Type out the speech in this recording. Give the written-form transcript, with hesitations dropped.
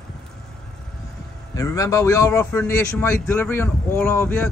And remember, we are offering nationwide delivery on all our vehicles.